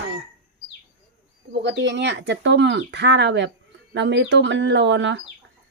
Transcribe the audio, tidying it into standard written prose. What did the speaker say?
ปกติเนี่ยจะต้มถ้าเราแบบเราไม่ได้ต้มมันรอเนาะ